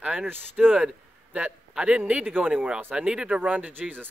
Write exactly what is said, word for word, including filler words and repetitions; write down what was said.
I understood that I didn't need to go anywhere else. I needed to run to Jesus.